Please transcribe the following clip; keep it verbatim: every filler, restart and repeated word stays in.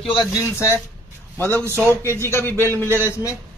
का जीन्स है, मतलब कि सौ केजी का भी बेल मिलेगा इसमें।